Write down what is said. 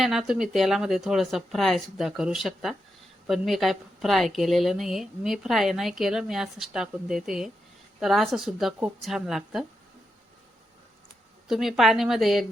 ना तुम्ही तेलामध्ये थोडंसं फ्रायसुद्धा करू शकता, पण मी काय फ्राय केलेलं नाही आहे. मी फ्राय नाही केलं, मी असंच टाकून देते. तर असं सुद्धा खूप छान लागतं. तुम्ही पाणीमध्ये एक